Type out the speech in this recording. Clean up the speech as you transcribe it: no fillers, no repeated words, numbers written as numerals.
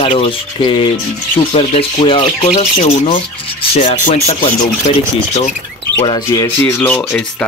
Que súper descuidados, cosas que uno se da cuenta cuando un periquito, por así decirlo, está.